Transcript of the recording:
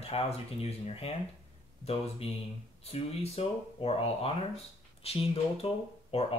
Tiles you can use in your hand, those being Tsuiso, or All Honors, Chindoto, or